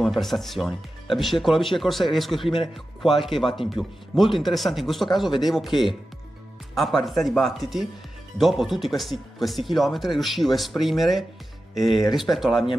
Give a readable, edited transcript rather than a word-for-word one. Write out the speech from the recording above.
Come prestazioni. Con la bici da corsa riesco a esprimere qualche watt in più. Molto interessante in questo caso, vedevo che a parità di battiti, dopo tutti questi chilometri, riuscivo a esprimere rispetto alla mia